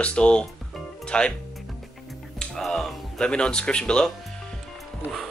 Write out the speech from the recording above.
Crystal type. Let me know in the description below. Ooh.